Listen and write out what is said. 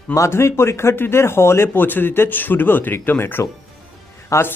মাধ্যমিক পরীক্ষার্থীদের হলে পৌঁছে দিতে ছুটবে অতিরিক্ত মেট্রো। আজ।